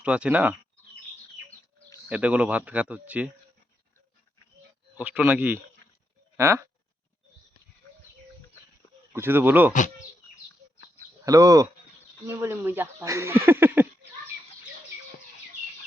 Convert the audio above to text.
কষ্ট আছে না? এতগুলো ভাত খাতে হচ্ছে, কষ্ট নাকি? হ্যাঁ, কিছু তো বলো। হ্যালো। নি বলে মুই যা।